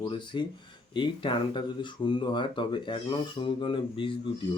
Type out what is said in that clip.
করেছি। এই টার্মটা যদি শূন্য হয়, তবে 1 নং সমীকরণের বীজ দুটি।